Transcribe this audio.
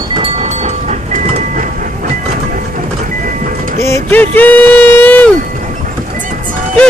Choo-choo!